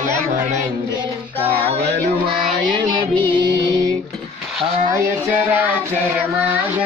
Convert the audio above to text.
മടങ്കൽ കാവലുമായ നബി ആയ ചരാചരമാക.